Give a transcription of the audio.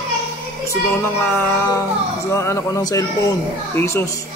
Gusto daw ng anak ko ng cellphone. Asus.